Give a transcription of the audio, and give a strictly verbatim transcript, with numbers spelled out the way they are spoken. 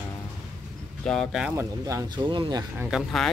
Cho cá mình cũng cho ăn sướng lắm nha, ăn cám thái.